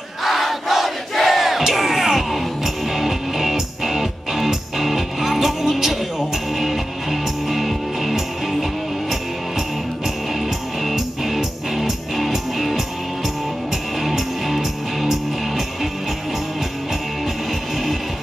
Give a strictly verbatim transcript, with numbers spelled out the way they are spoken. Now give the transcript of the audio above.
I'm going to jail. Jail! I'm going to jail.